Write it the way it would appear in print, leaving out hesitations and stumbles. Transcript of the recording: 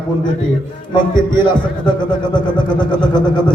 टाकून देते. मग ते तेल असं कद कद कद कद कद कद कद कद.